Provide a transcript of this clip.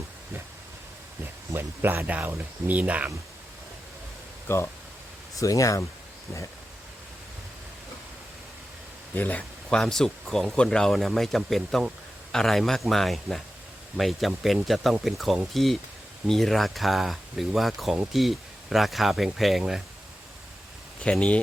นะ เนี่ยเหมือนปลาดาวเลยมีหนาม ก็ สวยงามนะฮะ นี่แหละความสุขของคนเรานะไม่จำเป็นต้องอะไรมากมายนะ ไม่จำเป็นจะต้องเป็นของที่มีราคาหรือว่าของที่ราคาแพงๆนะ แค่นี้